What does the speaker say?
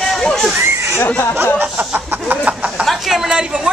My camera not even working.